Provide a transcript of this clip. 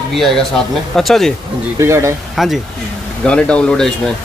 भी आएगा साथ में। अच्छा जी। हाँ जी, कार्ड है। हाँ जी। गाने डाउनलोड है इसमें।